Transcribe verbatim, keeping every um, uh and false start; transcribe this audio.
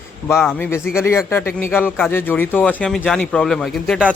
বা আমি বেসিক্যালি একটা টেকনিক্যাল কাজে জড়িত আছি, আমি জানি প্রবলেম হয়, কিন্তু এটা।